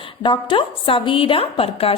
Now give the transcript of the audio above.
Doctor Saveera Prakash.